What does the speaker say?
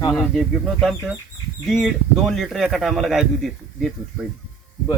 डेप गिप नव्हतं आमचं. 1.5-2 लिटर एका टायमाला गाय दूध देत होती पहिले.